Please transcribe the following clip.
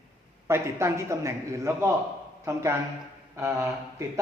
ไปติดตั้งที่ตำแหน่งอื่น แล้วก็ทำการ ติดตั้ง